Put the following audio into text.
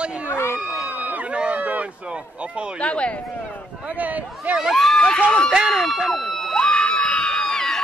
I don't even know where I'm going, so I'll follow you. That way. Okay. Here, let's hold a banner in front of us.